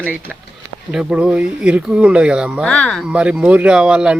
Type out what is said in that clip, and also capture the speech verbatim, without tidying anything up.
ఇట్లా. అంటే ఇప్పుడు ఇరుకు ఉన్నది కదమ్మా, మరి మోరి రావాలంటే.